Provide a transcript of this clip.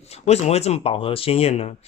为什么会这么饱和鲜艳呢？